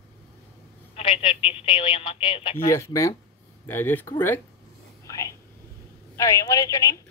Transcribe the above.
Okay, so it'd be Staley and Luckett, is that correct? Yes, ma'am. That is correct. Okay. All right, and what is your name?